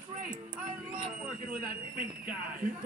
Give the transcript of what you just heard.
Great! I love working with that big guy.